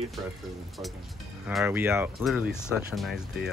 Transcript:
Fresher than fucking. All right, we out. Literally such a nice day.